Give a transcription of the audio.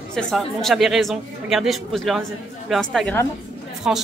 C'est ça, donc j'avais raison. Regardez, je vous pose le Instagram. Franchement.